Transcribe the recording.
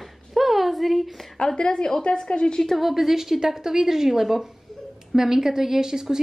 Pozri. Ale teraz je otázka, že či to vôbec ešte takto vydrží, lebo maminka to ide ešte skúsiť.